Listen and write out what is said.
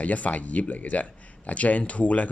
係一塊葉嚟嘅啫。但 Gen 2 咧。